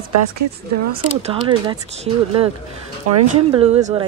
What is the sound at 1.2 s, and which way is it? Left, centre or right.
Speech, centre.